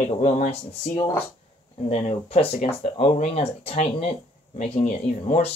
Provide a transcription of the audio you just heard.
Make it real nice and sealed, and then it will press against the O-ring as I tighten it, making it even more.